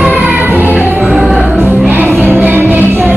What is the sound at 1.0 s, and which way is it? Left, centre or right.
Music, centre.